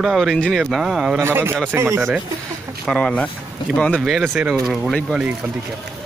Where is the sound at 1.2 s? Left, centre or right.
Right.